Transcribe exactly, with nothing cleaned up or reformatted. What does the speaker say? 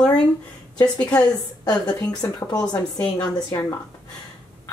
Coloring, just because of the pinks and purples I'm seeing on this yarn moth.